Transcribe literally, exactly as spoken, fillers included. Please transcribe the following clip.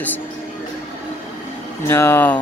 No.